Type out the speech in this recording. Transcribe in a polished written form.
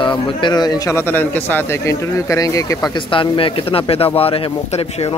फिर इंशाअल्लाह ताला इनके साथ एक इंटरव्यू करेंगे कि पाकिस्तान में कितना पैदावार है मुख्तलिफ़ शहरों।